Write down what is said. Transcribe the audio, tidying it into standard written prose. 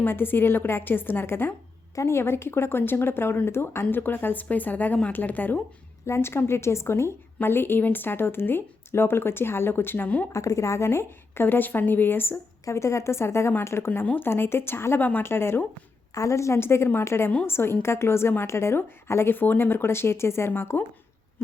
ఈ మధ్య సీరియల్లో కూడా యాక్ట్ చేస్తున్నారు కదా. కానీ ఎవరికి కూడా కొంచెం కూడా ప్రౌడ్ ఉండదు, అందరూ కూడా కలిసిపోయి సరదాగా మాట్లాడతారు. లంచ్ కంప్లీట్ చేసుకొని మళ్ళీ ఈవెంట్ స్టార్ట్ అవుతుంది. లోపలికి వచ్చి హాల్లో కూర్చున్నాము. అక్కడికి రాగానే కవిరాజ్ ఫన్నీ వీడియోస్ కవిత గారితో సరదాగా మాట్లాడుకున్నాము. తనైతే చాలా బాగా మాట్లాడారు. ఆల్రెడీ లంచ్ దగ్గర మాట్లాడాము, సో ఇంకా క్లోజ్గా మాట్లాడారు. అలాగే ఫోన్ నెంబర్ కూడా షేర్ చేశారు మాకు.